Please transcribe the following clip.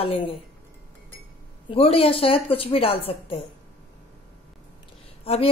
डालेंगे। गुड़ या शहद कुछ भी डाल सकते हैं। अब ये।